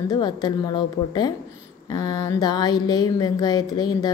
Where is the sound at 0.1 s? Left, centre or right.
Centre.